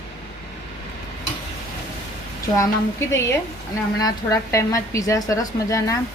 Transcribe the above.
જો આમાં મૂકી દઈએ અને હમણાં થોડાક ટાઈમમાં જ પીઝા સરસ મજાના.